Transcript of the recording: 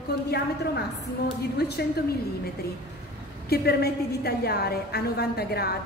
Con diametro massimo di 200 mm, che permette di tagliare a 90 gradi.